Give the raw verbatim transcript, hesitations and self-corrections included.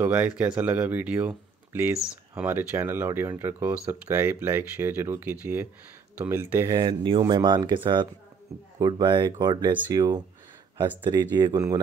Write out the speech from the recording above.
तो गाइस, कैसा लगा वीडियो? प्लीज़ हमारे चैनल ऑडियो हंटर को subscribe, like, share ज़रूर कीजिए। तो मिलते हैं न्यू मेहमान के साथ। Good bye, God bless you. हंसते रहिए, गुनगुना।